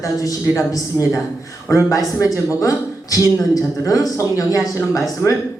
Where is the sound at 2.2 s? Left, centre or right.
Left.